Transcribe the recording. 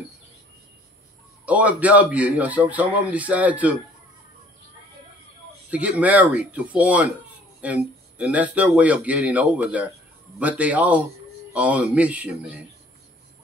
OFW, you know, some of them decide to get married to foreigners, and that's their way of getting over there. But they all are on a mission, man.